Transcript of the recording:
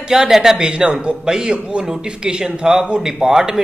क्या डाटा भेजना है उनको? भाई वो नोटिफिकेशन था, वो डिपार्टमेंट।